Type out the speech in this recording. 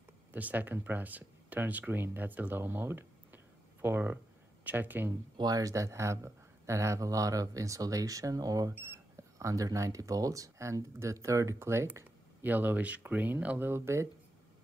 The second press turns green, that's the low mode for checking wires that have a lot of insulation or under 90 volts. And the third click, yellowish green a little bit.